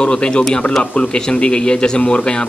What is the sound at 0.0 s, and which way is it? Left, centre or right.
Speech, left.